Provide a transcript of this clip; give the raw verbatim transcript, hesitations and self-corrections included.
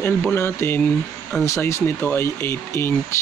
Elbow natin, ang size nito ay eight inch.